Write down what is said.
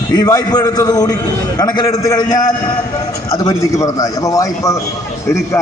ഈ വായ്പ എടുത്തത് കൂടി കണക്കിലെടുത്തു കഴിഞ്ഞാൽ അത് പരിധിക്ക് പുറത്തായി. അപ്പോൾ വായ്പ എടുക്കാൻ.